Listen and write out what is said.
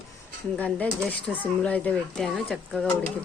ఇంకంతే, జస్ట్ సిమ్లో అయితే పెట్టాను, చక్కగా ఉడికి.